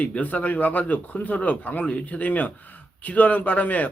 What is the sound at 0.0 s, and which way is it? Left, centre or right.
Speech, left.